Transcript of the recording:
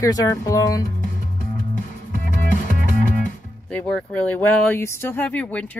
Aren't blown. They work really well. You still have your winter